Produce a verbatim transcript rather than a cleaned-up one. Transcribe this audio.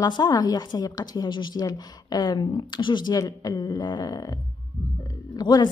البلاصة راه هي حتى هي بقات فيها جوج ديال جوج ديال الغرز.